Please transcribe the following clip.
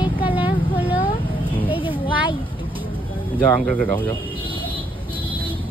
Colour হলো এই যে হোয়াইট। যাও, আঙ্কেলকে দাও, যাও।